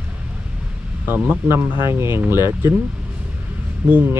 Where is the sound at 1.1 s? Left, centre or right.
Right.